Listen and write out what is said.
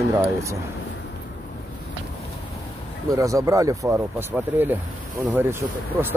Нравится. Мы разобрали фару, посмотрели. Он говорит, что это просто.